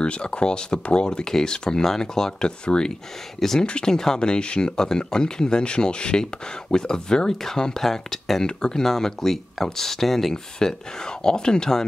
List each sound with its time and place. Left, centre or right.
0.0 s speech: left; by 2.3 s centre
2.4 s speech: left
3.3 s speech: centre
8.5 s speech: left
8.8 s speech: centre
10.3 s speech: left